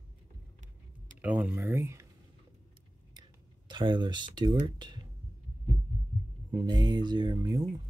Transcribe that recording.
Owen Murray, Tyler Stewart, Nazir Mule.